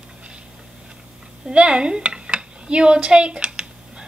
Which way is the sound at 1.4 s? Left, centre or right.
Right.